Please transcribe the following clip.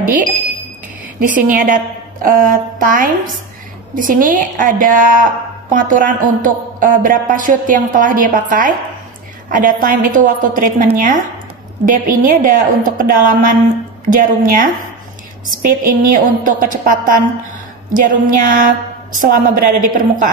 Di sini ada times, di sini ada pengaturan untuk berapa shoot yang telah dia pakai. Ada time itu waktu treatmentnya, depth ini ada untuk kedalaman jarumnya, speed ini untuk kecepatan jarumnya selama berada di permukaan.